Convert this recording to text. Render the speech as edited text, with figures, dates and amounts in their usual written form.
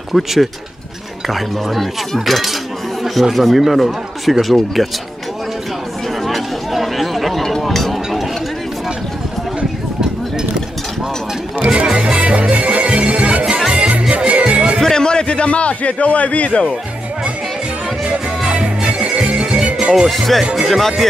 Kuće Kahrimanović, Geca. Ne znam imeno, svi ga zovu Geca. Cure, morate da mašete, ovo je video. Ovo sve džematije.